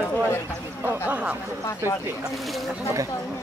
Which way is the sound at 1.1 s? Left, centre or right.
Centre.